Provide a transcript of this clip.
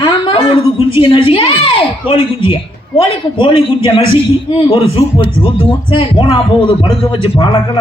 அவங்களுக்கு குஞ்சியை நசுக்கி, கோழி குஞ்சிய நசுக்கி ஒரு சூப் வச்சு ஊத்துவோம். போனா போகுது படுக்க வச்சு பாலக்கெல்லாம்.